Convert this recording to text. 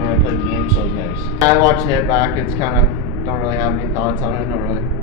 I played the game, so it was nice. I watched the hit back. It's kind of, don't really have any thoughts on it. Don't really.